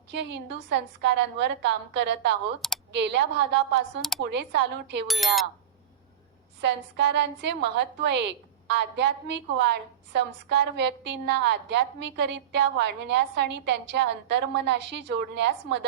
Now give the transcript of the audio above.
मुख्य हिंदू संस्कारांवर काम करत आहोत. गेल्या भागापासून पुढे चालू ठेवूया. संस्कारांचे महत्त्व. 1. आध्यात्मिक वाढ. संस्कार व्यक्तींना आध्यात्मिकरित्या वाढण्यास आणि त्यांच्या अंतर्मनाशी जोडण्यास मदत.